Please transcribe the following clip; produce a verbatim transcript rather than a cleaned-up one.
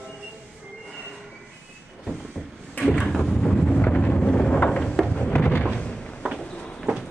(no speech)